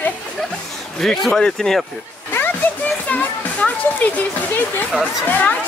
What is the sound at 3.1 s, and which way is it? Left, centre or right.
Music, left.